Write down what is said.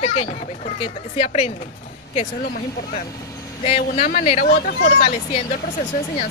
Pequeños, pues, porque sí aprenden, que eso es lo más importante. De una manera u otra, fortaleciendo el proceso de enseñanza.